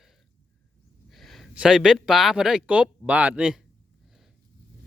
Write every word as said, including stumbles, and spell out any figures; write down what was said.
ใส่เบ็ดปลาพอได้กบบาทนี่